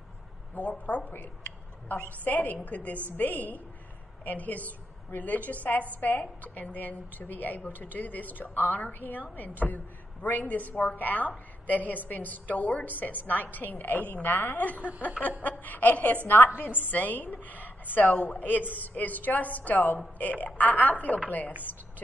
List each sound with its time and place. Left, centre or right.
0.6 s a woman's voice: left
1.9 s a woman's voice: left
10.2 s a woman's voice: left